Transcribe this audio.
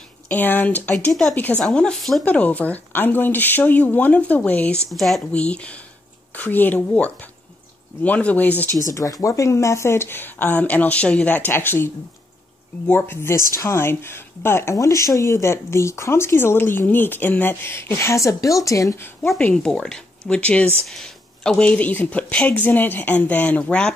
And I did that because I want to flip it over. I'm going to show you one of the ways that we create a warp. One of the ways is to use a direct warping method, and I'll show you that to actually warp this time. But I want to show you that the Kromski is a little unique in that it has a built-in warping board, which is a way that you can put pegs in it and then wrap.